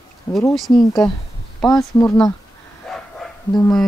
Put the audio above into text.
Грустненько, пасмурно. Думаю,